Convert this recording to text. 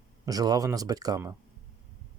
Жила вона з батьками.